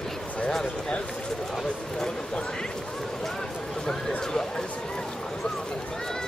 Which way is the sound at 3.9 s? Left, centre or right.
Left.